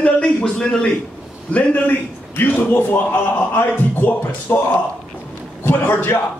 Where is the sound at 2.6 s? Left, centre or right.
Left.